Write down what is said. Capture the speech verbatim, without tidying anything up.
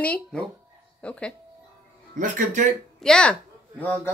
No. Okay. Mexican tape? Yeah. No, I got.